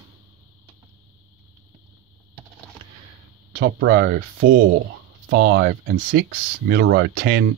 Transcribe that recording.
Top row 4, 5 and 6. Middle row 10,